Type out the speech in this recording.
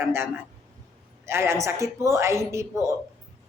Karamdaman. Dahil ang sakit po ay hindi po